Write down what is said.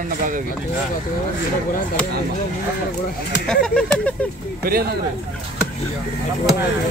பெரிய.